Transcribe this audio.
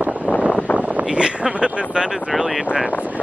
Yeah, but the sun is really intense.